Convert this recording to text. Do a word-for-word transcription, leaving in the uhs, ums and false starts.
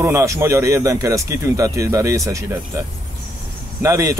Koronás Magyar Érdemkereszt kitüntetésben részesítette. Nevét.